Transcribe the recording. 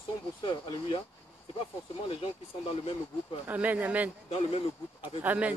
Sont vos sœurs. Alléluia. Ce n'est pas forcément les gens qui sont dans le même groupe. Amen, amen. Dans le même groupe avec Amen. vous.